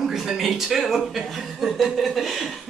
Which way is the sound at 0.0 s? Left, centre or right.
Centre.